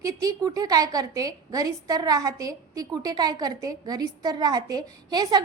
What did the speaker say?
की ती कुठे काय करते, घरीच तर राहते, ती कुठे काय करते, घरीच तर राहते. हे सगळं.